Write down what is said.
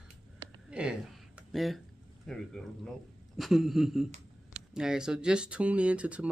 Yeah. Yeah. Here we go. Nope. All right, so just tune in to tomorrow.